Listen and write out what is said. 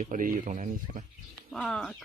พอดีอยู่ตรงนั้นนี่ใช่ไหม ว่า